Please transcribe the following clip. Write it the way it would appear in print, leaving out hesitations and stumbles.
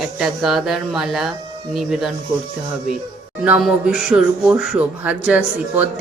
একটা গাঁদার মালা নিবেদন করতে হবে। নম বিশ্বরূপস্য ভাজ্যাসি।